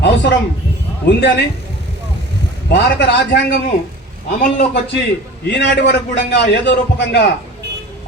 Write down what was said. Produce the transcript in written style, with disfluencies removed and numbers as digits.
అవసరం ఉందని భారత రాజ్యాంగము అమల్లోకి వచ్చి ఈనాటి వరకు కూడా ఏదో రూపకంగా.